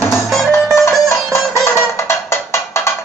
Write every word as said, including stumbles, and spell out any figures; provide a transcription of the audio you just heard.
(no speech)